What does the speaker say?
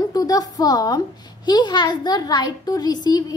To the firm, he has the right to receive.